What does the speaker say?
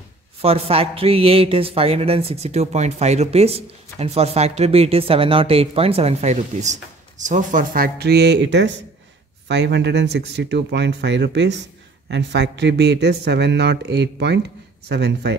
For factory A it is 562.5 rupees and for factory B it is 708.75 rupees. So for factory A it is 562.5 rupees and factory B it is 708.75.